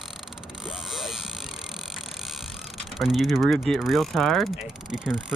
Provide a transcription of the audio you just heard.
When you get real tired, you can put.